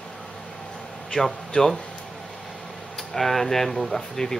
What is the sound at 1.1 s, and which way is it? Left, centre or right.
Speech, left.